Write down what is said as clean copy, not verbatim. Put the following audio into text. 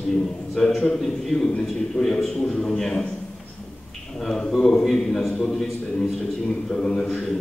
За отчетный период на территории обслуживания было выявлено 130 административных правонарушений.